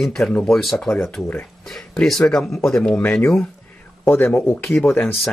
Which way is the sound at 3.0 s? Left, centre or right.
Left.